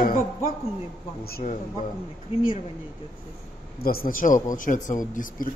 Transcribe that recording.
Вакуумный, уже, вакуумное кремирование идет здесь. Да, сначала получается вот.